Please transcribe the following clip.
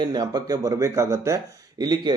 ಜ್ಞಾಪಕಕ್ಕೆ ಬರಬೇಕಾಗತ್ತೆ. ಇಲ್ಲಿ.